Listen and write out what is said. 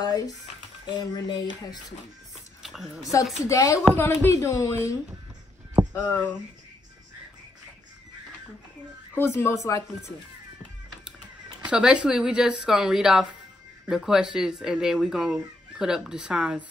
Eyes, and Renee has 2 E's. So today we're gonna be doing who's most likely to. So basically, we just gonna read off the questions and then we gonna put up the signs.